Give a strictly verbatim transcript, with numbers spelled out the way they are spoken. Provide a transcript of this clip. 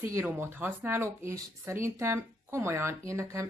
Szérumot használok, és szerintem komolyan én nekem.